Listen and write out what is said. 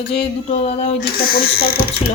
যে দুটো দাদা ওই দিকটা পরিষ্কার করছিল।